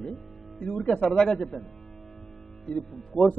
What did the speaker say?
ఇది ఊరికే సరదాగా చెప్పాను. ఇది కోర్సు.